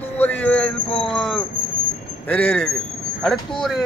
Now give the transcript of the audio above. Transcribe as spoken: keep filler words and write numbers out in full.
تون وري ان کو هيري هيري هيري، اڙي تون وري.